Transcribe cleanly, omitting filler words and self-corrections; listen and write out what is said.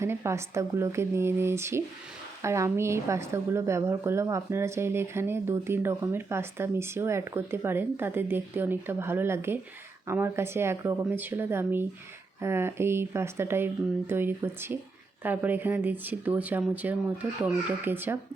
এখানে পাস্তাগুলোকে নিয়ে নিয়েছি। আর আমি এই পাস্তাগুলো ব্যবহার করলাম। আপনারা চাইলে এখানে 2-3 রকমের পাস্তা মিশিয়েও অ্যাড করতে পারেন, তাতে দেখতে অনেকটা ভালো লাগে। আমার কাছে এক রকমের ছিল, তো আমি এই পাস্তাটাই তৈরি করছি। তারপরে এখানে দিচ্ছি 2 চামচের মতো টমেটো কেচাপ।